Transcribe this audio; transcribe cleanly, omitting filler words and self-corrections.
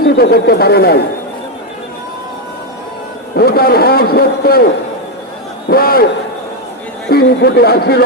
করতে পারে নাই। ভোটার হওয়া সত্ত্বেও প্রায় 3 কোটি 80।